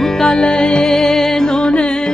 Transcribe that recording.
තලයේ නොනෑ.